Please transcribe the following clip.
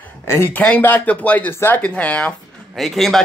And he came back to play the second half, and he came back.